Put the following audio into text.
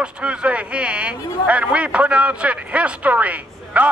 Who's a he, and we pronounce it history, not